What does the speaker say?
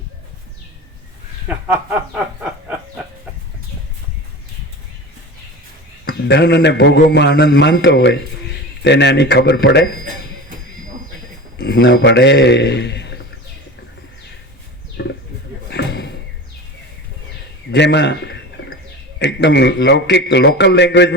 ધન અને ભોગોમાં આનંદ માનતો હોય તેને આની ખબર પડે? ન પડે. જેમાં એકદમ લૌકિક લોકલ લેંગ્વેજ.